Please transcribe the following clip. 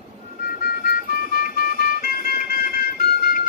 (no speech)